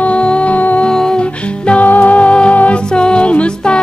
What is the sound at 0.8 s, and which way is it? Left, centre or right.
Music, centre.